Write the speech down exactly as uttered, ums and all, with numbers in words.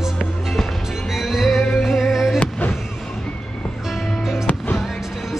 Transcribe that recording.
To be living here today. 'Cause the flag still.